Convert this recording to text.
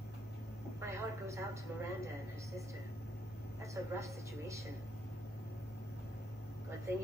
My heart goes out to Miranda and her sister. That's a rough situation. Good thing.